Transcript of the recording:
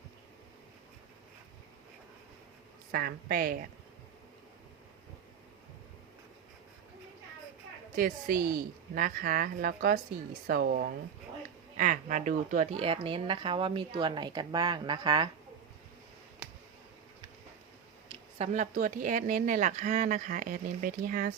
38 74 นะคะ แล้วก็ 42 อ่ะ มาดูตัวที่แอดเน้นนะคะว่ามีตัวไหนกันบ้างนะคะ สำหรับตัวที่แอดเน้นในหลัก 5 นะคะ แอดเน้นไปที่